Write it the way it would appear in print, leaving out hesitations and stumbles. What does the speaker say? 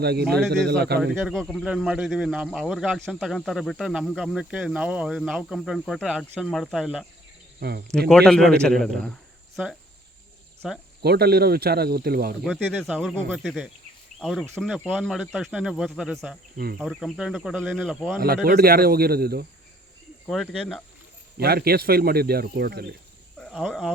ಮಾಡಿದ್ದೀವಿ sir, ಕೊರಟಗೆರೆಗೂ complaint ಮಾಡಿದ್ದೀವಿ. ನಮ್ಮ ಅವ್ರಿಗೆ ಆಕ್ಷನ್ ತಗೊಂತಾರೆ ಬಿಟ್ಟರೆ ನಮ್ಮ ಗಮನಕ್ಕೆ ನಾವು ಕಂಪ್ಲೇಂಟ್ ಕೊಟ್ಟರೆ ಆಕ್ಷನ್ ಮಾಡ್ತಾ ಇಲ್ಲ. ನೀವು ಕೋರ್ಟಲ್ಲಿರೋ ವಿಚಾರ ಹೇಳಿದ್ರಾ? ಸರ್. ಕೋರ್ಟಲ್ಲಿರೋ ವಿಚಾರ ಗೊತ್ತಿಲ್ವಾ ಅವ್ರಿಗೆ? ಗೊತ್ತಿದೆ ಸರ್, ಅವ್ರಿಗೂ ಗೊತ್ತಿದೆ. ಅವ್ರು ಸುಮ್ಮನೆ ಫೋನ್ ಮಾಡಿದ ತಕ್ಷಣನೇ ಬರ್ತಾರೆ ಸರ್. ಅವ್ರು ಕಂಪ್ಲೇಂಟ್ ಕೊಡಲ್ಲ, ಏನಿಲ್ಲ. ಫೋನ್ ಮಾಡಿ ಅಲ್ಲ, ಕೋರ್ಟ್ಗೆ ಯಾರೇ ಹೋಗಿರೋದು ಇದು? ಕೋರ್ಟ್ಗೆ. ಯಾರು ಕೇಸ್ ಫೈಲ್ ಮಾಡಿದ್ದು ಯಾರು ಕೋರ್ಟಲ್ಲಿ?